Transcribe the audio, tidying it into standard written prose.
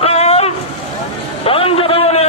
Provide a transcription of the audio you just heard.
বঙ্গভবনে।